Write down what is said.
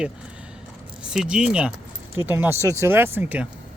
Сидіння. Тут у нас все цілесеньке.